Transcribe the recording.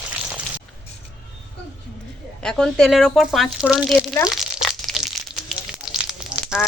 এখন তেলের ওপর 5 ফোড়ন দিয়ে দিলাম। আর